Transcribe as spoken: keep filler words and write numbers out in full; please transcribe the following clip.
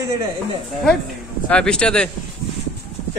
হ্যাঁ, বিশটা দে।